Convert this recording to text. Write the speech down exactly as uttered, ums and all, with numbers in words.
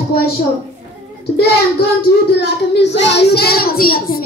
Question. Today I'm going to use like a me, so are you Silent.